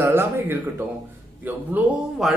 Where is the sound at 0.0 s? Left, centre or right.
Right.